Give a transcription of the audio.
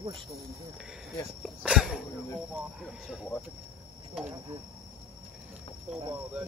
We're still in here. Yeah. Sir, what?